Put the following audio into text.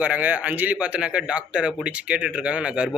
வராங்க. அஞ்சலி பார்த்தனாக்கா டாக்டரை பிடிச்சி கேட்டுட்டு இருக்காங்க, நான் கர்ப்பம்.